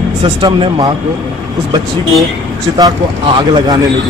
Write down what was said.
System ने माँ को, उस बच्ची को चिता को आग लगाने नहीं।